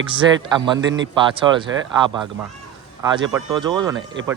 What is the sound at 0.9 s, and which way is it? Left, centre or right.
Speech, right.